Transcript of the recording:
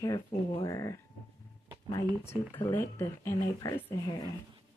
Here for my YouTube collective and a person here.